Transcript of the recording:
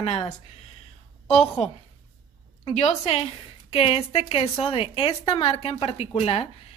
Ojo, yo sé que este queso de esta marca en particular